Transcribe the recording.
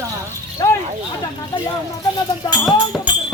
ஏய், அட நடையா நட நடந்தா.